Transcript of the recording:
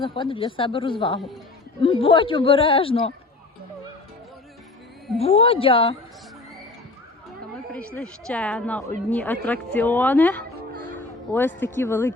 Знаходить для себе розвагу. Бодь, обережно. Бодя! А ми прийшли ще на одні атракціони. Ось такі великі.